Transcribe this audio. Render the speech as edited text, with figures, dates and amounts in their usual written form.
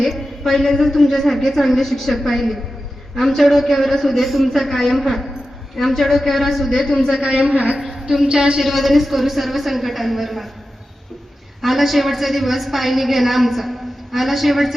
पहिल्यांदाच तुमच्यासारखे चांगले शिक्षक पाहिले. आमच्या डोक्यावर असू दे तुमचा कायम हात, आमच्या डोक्यावर असू दे तुमचा कायम हात, तुमच्या आशीर्वादानेच करू सर्व संकटांवर मात. आला शेवटचा दिवस, पाय निघेना आमचा, आला शेवटचा.